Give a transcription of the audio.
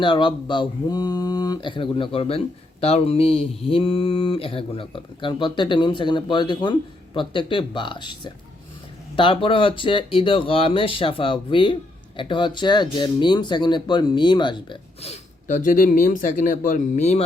রব্বাহুম এখানে গুণা করবেন, তারমিহিম এখানে গুণা করবেন, কারণ প্রত্যেকটা মিম সাকিনের পরে দেখুন প্রত্যেকটা বা আসছে। তারপরে হচ্ছে ইদগামে শাফাউই, এটা হচ্ছে যে মিম সাকিনের পর মিম আসবে। তো যদি মিম সাকিনের পর মিম